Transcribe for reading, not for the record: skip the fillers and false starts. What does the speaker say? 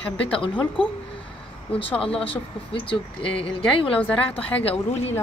حبيت أقوله لكم، وان شاء الله اشوفكم في فيديو الجاي. ولو زرعتوا حاجة قولوا لي.